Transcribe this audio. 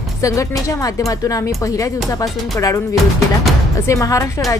संघटनेच्या माध्यमातून आम्ही पहिल्या दिवसापासून कडाडून विरोध केला, असे महाराष्ट्र राज्य.